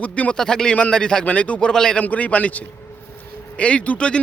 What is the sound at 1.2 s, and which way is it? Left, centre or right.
Speech, left.